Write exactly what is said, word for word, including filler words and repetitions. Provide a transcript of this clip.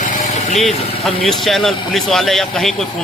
तो प्लीज़ हम news channel, police वाले या कहीं कोई।